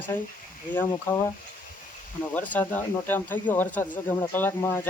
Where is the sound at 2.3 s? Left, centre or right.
Centre.